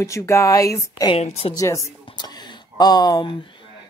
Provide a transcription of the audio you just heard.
With you guys and to just